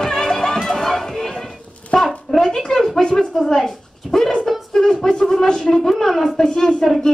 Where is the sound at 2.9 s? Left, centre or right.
Centre.